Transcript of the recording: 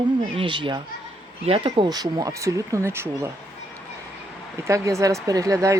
Ніж я. Я такого шуму абсолютно не чула. І так я зараз переглядаю.